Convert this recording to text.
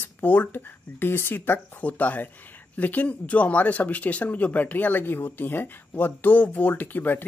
Volt DC तक होता है। लेकिन जो हमारे सब स्टेशन में जो बैटरियां लगी होती हैं वह 2 वोल्ट की बैटरी।